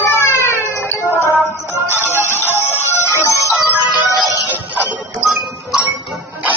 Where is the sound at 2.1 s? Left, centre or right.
Right.